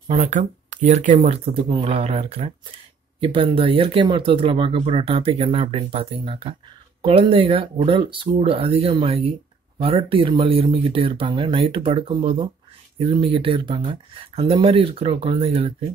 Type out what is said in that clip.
வணக்கம். இயற்கை மருத்துவத்துக்கு உங்களை வர இருக்கிறேன். இப்போ இந்த இயற்கை மருத்துவத்தில் பார்க்க போகிற டாபிக் என்ன அப்படின்னு பார்த்தீங்கன்னாக்கா, குழந்தைங்க உடல் சூடு அதிகமாகி வறட்டு இருமல் இருமிக்கிட்டே இருப்பாங்க. நைட்டு படுக்கும்போதும் இருமிக்கிட்டே இருப்பாங்க. அந்த மாதிரி இருக்கிற குழந்தைங்களுக்கு